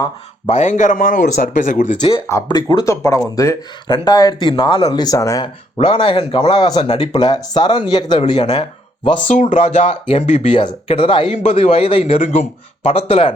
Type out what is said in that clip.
பயங்கரமான ஒரு சர்ப்ரைஸை கொடுத்துச்சு. அப்படி கொடுத்த படம் வந்து 2004 ரிலீஸ் ஆன உலகநாயகன் கமலஹாசன் நடிப்பில் சரண் இயக்கத்தில் வெளியான வசூல் ராஜா MBBS. கிட்டத்தட்ட 50 வயதை நெருங்கும் படத்தில்.